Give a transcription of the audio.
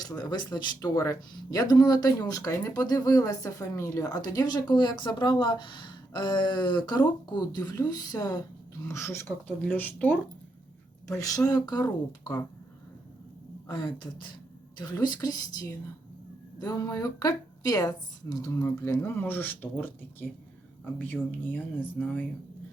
Вислать штори. Я думала, Танюшка, і не подивилася фамілію. А тоді вже, коли як забрала коробку, дивлюся, думаю, що ж как-то для штор большая коробка. А этот, дивлюсь, Кристина. Думаю, капець. Ну, думаю, блин, ну, може, штори такі об'ємні, я не знаю.